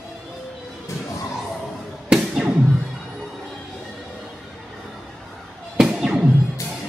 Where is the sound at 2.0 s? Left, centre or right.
Centre.